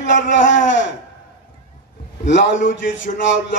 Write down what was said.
लड़ रहे हैं, लालू जी चुनाव।